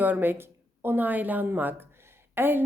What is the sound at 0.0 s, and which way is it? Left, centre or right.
A woman's voice, right.